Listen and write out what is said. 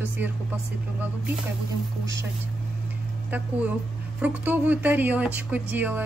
Сверху посыплю голубикой, будем кушать. Такую фруктовую тарелочку делаю.